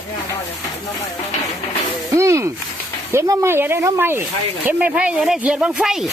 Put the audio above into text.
เห็นหน่อไม้อยากได้หน่อไม้ เห็นไม้ไผ่อยากได้เถียดบั้งไฟ